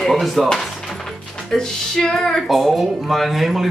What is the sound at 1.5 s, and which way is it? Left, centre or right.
Speech, centre.